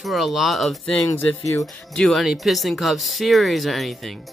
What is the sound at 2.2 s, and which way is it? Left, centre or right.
Speech, centre.